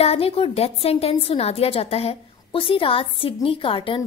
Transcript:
डार्ने को death sentence सुना दिया जाता है। उसी रात सिडनी कार्टन